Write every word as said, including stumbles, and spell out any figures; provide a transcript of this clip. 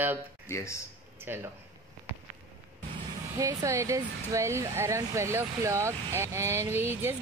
Yes. Chalo. Hey, so it is twelve, around twelve o'clock, and we just